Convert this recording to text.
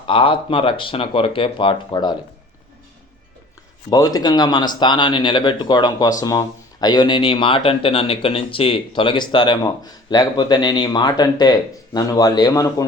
ఆత్మరక్షణ కొరకే పాటుపడాలి. భౌతికంగా మన స్థానాన్ని నిలబెట్టుకోవడం కోసమో, అయ్యో నేను ఈ మాట అంటే నన్ను ఇక్కడి నుంచి తొలగిస్తారేమో, లేకపోతే నేను ఈ మాట అంటే నన్ను వాళ్ళు ఏమనుకుంటారో.